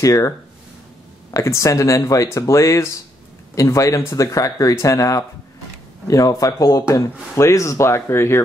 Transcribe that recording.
Here, I could send an invite to Blaze, invite him to the CrackBerry 10 app. You know, if I pull open Blaze's BlackBerry here,